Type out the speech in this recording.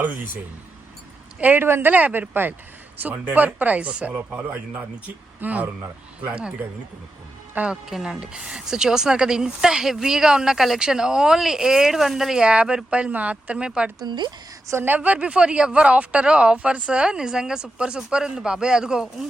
నాలుగు తీసేయండి. 750 రూపాయలు, సూపర్ ప్రైస్. పాలు 5.5 నుంచి 6.5, క్లారిటీగా విని కొనుక్కోండి. ఓకేనండి. సో చూస్తున్నారు కదా, ఇంత హెవీగా ఉన్న కలెక్షన్ ఓన్లీ 750 రూపాయలు మాత్రమే పడుతుంది. So never before ever after offers. నిజంగా సూపర్ సూపర్ ఉంది బాబాయ్. అదిగో.